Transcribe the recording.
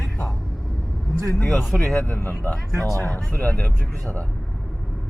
있다. 문제 있는 거. 이거 수리해야 된단다. 그렇지. 수리하는데 엄청 비싸다.